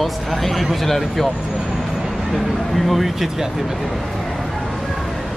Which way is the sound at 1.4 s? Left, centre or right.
Centre.